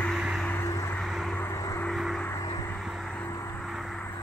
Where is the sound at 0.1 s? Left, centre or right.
Centre.